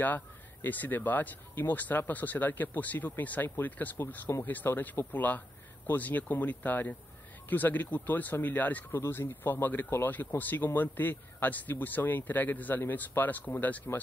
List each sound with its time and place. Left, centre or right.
0.0 s speech: left